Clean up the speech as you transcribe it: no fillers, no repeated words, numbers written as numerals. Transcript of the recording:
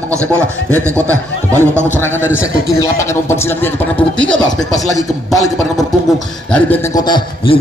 Menguasai bola. Benteng Kota kembali membangun serangan dari sektor kiri lapangan, umpan silang dia kepada nomor punggung 13, back pass lagi kembali kepada nomor punggung dari Benteng Kota.